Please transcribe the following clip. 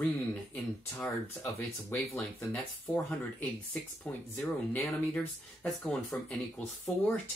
Green in terms of its wavelength, and that's 486.0 nanometers. That's going from n equals 4 to